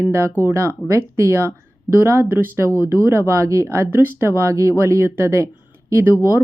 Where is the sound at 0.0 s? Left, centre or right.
Right.